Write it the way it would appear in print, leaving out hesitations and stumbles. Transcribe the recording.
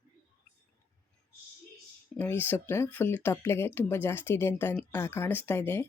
ನೋಡಿ, ಈ ಸೊಪ್ಪು ಫುಲ್ ತಪ್ಪಲೆಗೆ ತುಂಬ ಜಾಸ್ತಿ ಇದೆ ಅಂತ ಕಾಣಿಸ್ತಾ ಇದೆ.